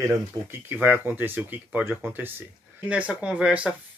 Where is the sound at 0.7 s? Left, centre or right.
Right.